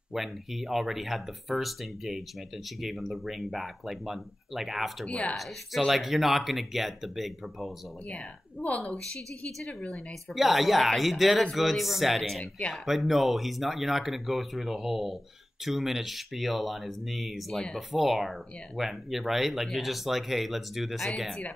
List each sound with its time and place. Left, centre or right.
0.1 s speech: centre
5.0 s a woman's voice: left
5.3 s speech: centre
8.5 s a woman's voice: left
9.6 s speech: centre
12.4 s a woman's voice: centre
12.8 s speech: centre